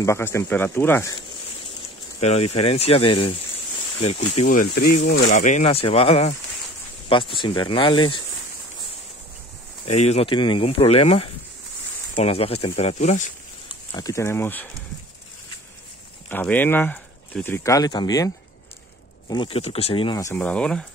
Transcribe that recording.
Bajas temperaturas, pero a diferencia del cultivo del trigo, de la avena, cebada, pastos invernales, ellos no tienen ningún problema con las bajas temperaturas. Aquí tenemos avena, triticale también, uno que otro que se vino en la sembradora.